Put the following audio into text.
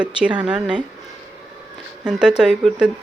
कच्ची राहणार नाही. नंतर चवीपुरतं.